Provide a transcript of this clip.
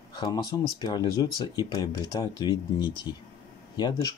Хромосомы спирализуются и приобретают вид нитей. Ядрышко.